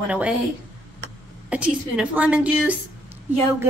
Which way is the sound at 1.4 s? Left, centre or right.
Centre.